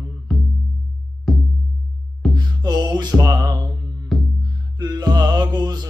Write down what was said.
O zwaan, Lagos.